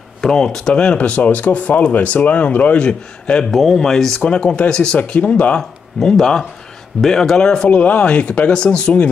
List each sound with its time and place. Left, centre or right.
0.2 s speech: centre; by 2.9 s left
2.9 s speech: centre
4.2 s speech: left
5.6 s speech: centre
7.8 s speech: left